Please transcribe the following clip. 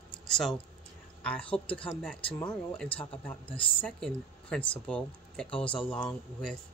So I hope to come back tomorrow and talk about the second principle that goes along with